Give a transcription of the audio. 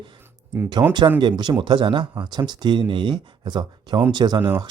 경험치라는 게 무시 못하잖아. 챔스 DNA. 그래서 경험치에서는.